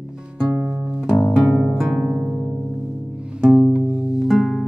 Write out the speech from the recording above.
(no speech)